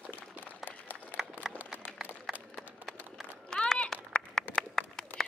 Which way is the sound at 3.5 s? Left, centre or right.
Centre.